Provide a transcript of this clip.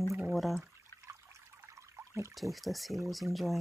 The water. McToothless here is enjoying